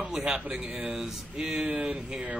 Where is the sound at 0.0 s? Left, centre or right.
Centre.